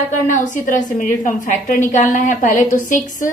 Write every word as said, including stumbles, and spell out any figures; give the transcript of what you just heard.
करना, उसी तरह से middle term factor निकालना है। पहले तो सिक्स।